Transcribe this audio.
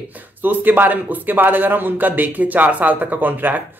तो उसके बाद अगर हम उनका देखें 4 साल तक का कॉन्ट्रैक्ट,